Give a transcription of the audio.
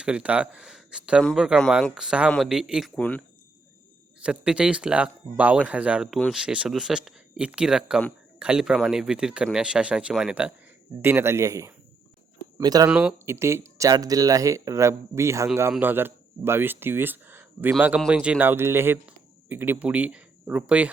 करिता स्तंभ क्रमांक 6मध्ये एकूण 47,52,267 इतकी रक्कम खालीलप्रमाणे वितरित करण्यास शासनाची मान्यता देण्यात आली आहे. मित्रांनो, इथे चार्ट दिलेला आहे. रब्बी हंगाम 2022-23, विमा कंपनीचे नाव दिलेले आहेत. इकडे पुढे रुपये.